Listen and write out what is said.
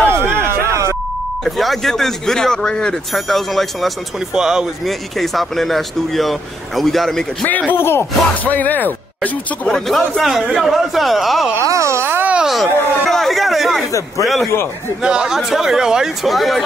If y'all get this video right here to 10,000 likes in less than 24 hours, me and EK's hopping in that studio and we gotta make a track. Me and Boo gonna box right now. You took about the gloves time. Gloves time. Oh. He gotta break you up. Yo, why you talking? Yo, why you talking like